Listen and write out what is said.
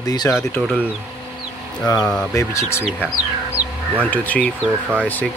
These are the total baby chicks we have. 1, 2, 3, 4, 5, 6,